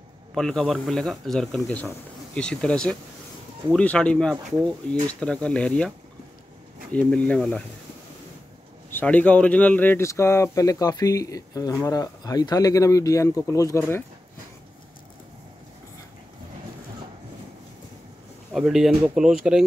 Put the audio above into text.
Perl का work मिलेगा zircon के साथ। इसी तरह से पूरी साड़ी में आपको ये इस तरह का लहरिया ये मिलने वाला है। साड़ी का ओरिजिनल रेट इसका पहले काफ़ी हमारा हाई था, लेकिन अभी डिज़ाइन को क्लोज कर रहे हैं। अभी डिज़ाइन को क्लोज करेंगे।